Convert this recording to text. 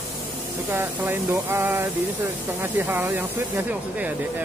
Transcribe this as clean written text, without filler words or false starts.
Suka selain doa di ini suka ngasih hal yang sweet nggak sih maksudnya ya, DM?